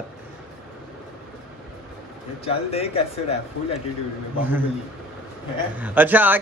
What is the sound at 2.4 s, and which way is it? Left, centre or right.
Speech, centre.